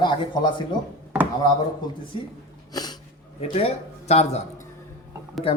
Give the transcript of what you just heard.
আগে খোলা ছিল, আমরা আবারও খুলতেছি। এটা চার্জার।